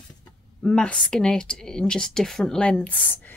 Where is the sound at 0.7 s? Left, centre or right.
Centre.